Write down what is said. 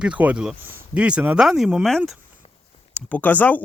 Підходило. Дивіться, на даний момент показав.